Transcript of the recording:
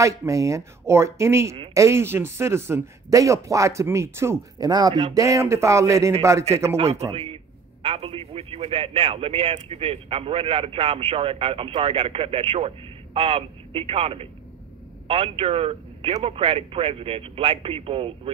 White man or any Asian citizen. They apply to me too. And I'll be damned if I'll let anybody take them away from me. I believe with you in that. Now, let me ask you this. I'm running out of time. I'm sorry I got to cut that short. Economy. Under Democratic presidents, black people